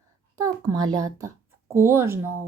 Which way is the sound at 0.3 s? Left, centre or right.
Centre.